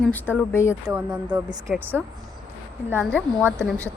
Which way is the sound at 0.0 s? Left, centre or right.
Centre.